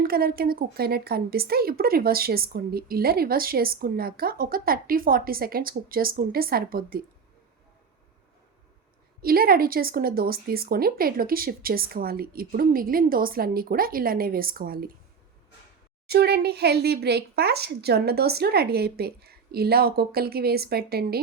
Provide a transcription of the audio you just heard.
Colour కింద cook అయినట్టు కనిపిస్తే ఇప్పుడు రివర్స్ చేసుకోండి. ఇలా రివర్స్ చేసుకున్నాక ఒక 30-40 సెకండ్స్ కుక్ చేసుకుంటే సరిపోద్ది. ఇలా రెడీ చేసుకున్న దోశ తీసుకొని ప్లేట్లోకి షిఫ్ట్ చేసుకోవాలి. ఇప్పుడు మిగిలిన దోశలన్నీ కూడా ఇలానే వేసుకోవాలి. చూడండి, హెల్దీ బ్రేక్ఫాస్ట్ జొన్న దోశలు రెడీ అయిపోయాయి. ఇలా ఒక్కొక్కరికి వేసి పెట్టండి.